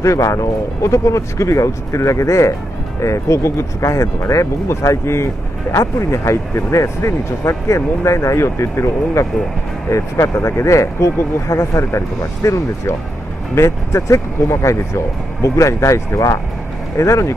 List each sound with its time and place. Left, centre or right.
0.0 s speech: left